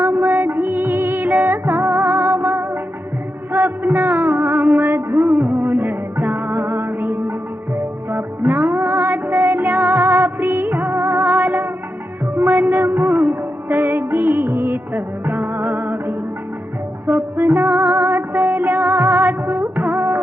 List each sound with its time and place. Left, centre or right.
0.0 s music: right
8.5 s music: right
11.2 s music: right
17.3 s music: right
17.6 s music: right
19.5 s music of bollywood: right